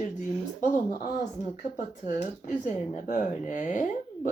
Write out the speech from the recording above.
Şişirdiğimiz balonu ağzını kapatıp üzerine böyle.